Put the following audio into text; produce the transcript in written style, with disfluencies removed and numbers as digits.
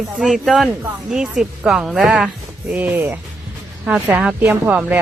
14 ต้น 20 กล่องเด้อ นี่ เฮาเตรียมพร้อมแล้ว.